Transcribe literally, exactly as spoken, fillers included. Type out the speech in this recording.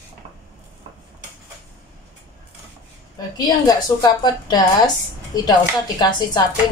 Bagi yang nggak suka pedas, tidak usah dikasih cabai.